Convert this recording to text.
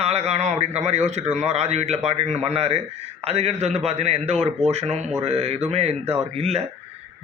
ஆளை காணோம் அப்படின்ற மாதிரி யோசிச்சுட்டு இருந்தோம். ராஜ் வீட்டில் பார்ட்டின்னு பண்ணார். அதுக்கடுத்து வந்து பார்த்தீங்கன்னா எந்த ஒரு போர்ஷனும் ஒரு இதுவுமே இந்த அவருக்கு இல்லை.